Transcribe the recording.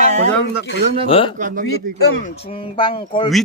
고장난 것도 있고 안 난 것도 있고. 윗음 중방골.